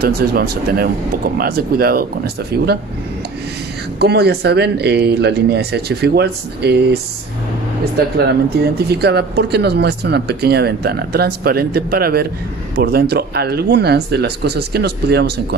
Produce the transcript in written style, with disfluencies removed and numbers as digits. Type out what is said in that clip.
Entonces vamos a tener un poco más de cuidado con esta figura. Como ya saben, la línea SH Figuarts está claramente identificada porque nos muestra una pequeña ventana transparente para ver por dentro algunas de las cosas que nos pudiéramos encontrar.